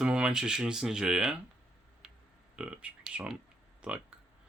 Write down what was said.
Tym momencie się nic nie dzieje. Przepraszam, tak.